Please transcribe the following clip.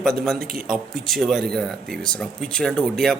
10 మందికి అప్పు ఇచ్చేవారిగా దీవిస్తాడు. అప్పు ఇచ్చేయంటే వడ్డీ.